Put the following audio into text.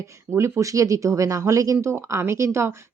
গুলি পুষিয়ে দিতে হবে, না হলে কিন্তু আমি কিন্তু।